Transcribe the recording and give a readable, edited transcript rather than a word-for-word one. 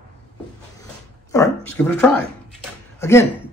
All right, let's give it a try. Again,